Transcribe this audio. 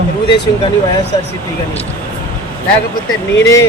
తెలుగుదేశం కానీ వైఎస్ఆర్సీపీ కానీ లేకపోతే నేనే.